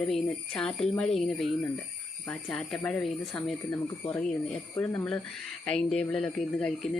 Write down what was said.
പെയ്യുന്ന ചാറ്റൽ മഴ ഇങ്ങനെ പെയ്യുന്നുണ്ട്. അപ്പോൾ ആ ചാറ്റൽ മഴ പെയ്യുന്ന സമയത്ത് നമുക്ക് പുറകെ ഇരുന്ന് എപ്പോഴും നമ്മൾ ഡൈനിങ് ടേബിളിലൊക്കെ ഇരുന്ന് കഴിക്കുന്ന.